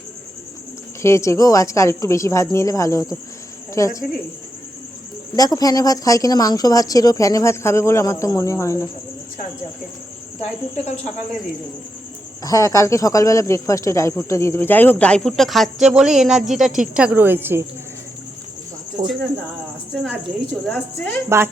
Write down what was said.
খেয়েছে গো আজকে, আর একটু বেশি ভাত নিয়ে এলে ভালো হতো। ঠিক আছে, দেখো ফ্যানে ভাত খাই কিনা, মাংস ভাত ছেড়েও ফ্যানে ভাত খাবে বলে আমার তো মনে হয় না। ছাড় যাকে, ড্রাই ফ্রুটটা কাল সকালে দিয়ে দেবো। হ্যাঁ, কালকে সকালবেলা ব্রেকফাস্টে ড্রাই ফ্রুটটা দিয়ে দেবে। যাই হোক, ড্রাই ফ্রুটটা খাচ্ছে বলে এনার্জিটা ঠিকঠাক রয়েছে। বাচ্চা ছেলে না আসছে না, যেই চলে আসছে।